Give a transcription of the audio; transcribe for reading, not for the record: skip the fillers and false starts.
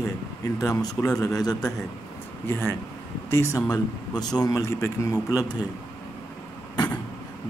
है। इंट्रामस्कुलर लगाया जाता है। यह 30 ml व 100 ml की पैकिंग में उपलब्ध है।